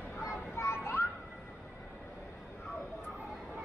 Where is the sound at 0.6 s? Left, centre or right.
Left.